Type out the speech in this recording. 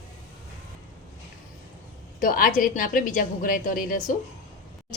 તો આ જ રીતના આપણે બીજા ઘૂઘરા તળી લેશું.